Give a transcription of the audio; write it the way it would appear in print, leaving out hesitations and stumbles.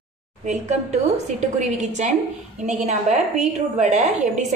Welcome to Sittukuruvi kitchen. இன்றைக்கி நாம் beetroot வடை எப்படி